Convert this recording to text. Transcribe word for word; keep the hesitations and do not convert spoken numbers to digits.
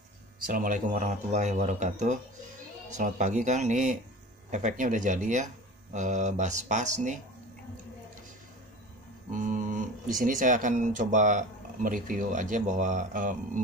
Assalamualaikum warahmatullahi wabarakatuh. Selamat pagi Kang, ini efeknya udah jadi ya, e, bass pas nih. Hmm, di sini saya akan coba mereview aja bahwa e,